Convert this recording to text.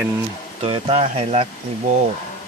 เป็น Toyota Hilux Revo.